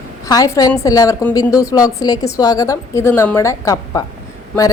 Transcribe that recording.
Hi friends, എല്ലാവർക്കും ബിന്ദുസ് വ്ളോഗ്സിലേക്ക് സ്വാഗതം. ഇത് നമ്മുടെ കപ്പ.